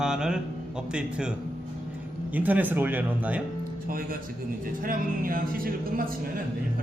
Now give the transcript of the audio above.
업데이트 인터넷으로 올려놓나요? 저희가 지금 이제 촬영이랑 시식을 끝마치면은 메뉴판.